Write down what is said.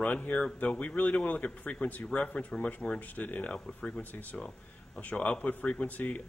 Run here, though we really don't want to look at frequency reference. We're much more interested in output frequency, so I'll show output frequency.